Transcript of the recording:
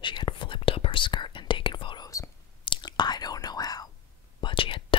She had flipped up her skirt and taken photos. I don't know how, but she had done.